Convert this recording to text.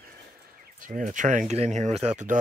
So we're going to try and get in here without the dog.